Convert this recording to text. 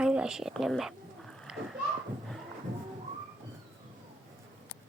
ရရှိနေမယ်။